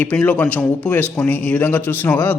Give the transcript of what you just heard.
ఈ పిండిలో కొంచెం ఉప్పు వేసుకొని ఈ విధంగా చూస్తున్నావుగా.